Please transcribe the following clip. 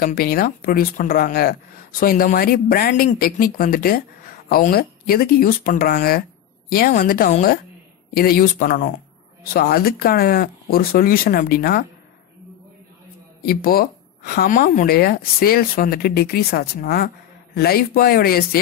Company தான் produce பண்ணுறாங்க. So இந்த மாதிரி பிராண்டிங் டெக்னிக் வந்துட்டு அவங்க எதுக்கு யூஸ் பண்ணுறாங்க, ஏன் வந்துட்டு அவங்க இதை யூஸ் பண்ணணும்? ஸோ அதுக்கான ஒரு சொல்யூஷன் அப்படின்னா, இப்போது ஹமாமுடைய சேல்ஸ் வந்துட்டு டிக்ரீஸ் ஆச்சுன்னா லைஃப் பாயோடைய.